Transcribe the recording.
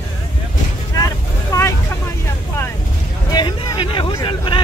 यार पाइ कमाइया पाइ, एहने एहने होटल पर।